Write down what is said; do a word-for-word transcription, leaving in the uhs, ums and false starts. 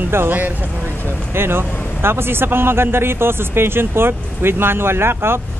Ganda oh. Kaya sa provision. Ayan oh. Tapos isa pang maganda rito, suspension fork with manual lockout.